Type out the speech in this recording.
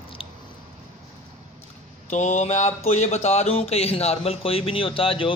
तो मैं आपको ये बता दूं कि ये नॉर्मल कोई भी नहीं होता, जो।